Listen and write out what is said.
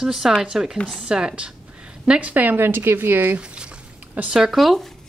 To the side so it can set. Next thing, I'm going to give you a circle.